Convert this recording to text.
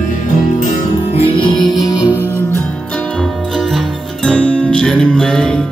Queen Jenny May.